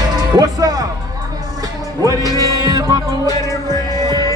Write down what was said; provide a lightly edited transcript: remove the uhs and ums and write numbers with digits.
What's up? What it is, welcome, what it is.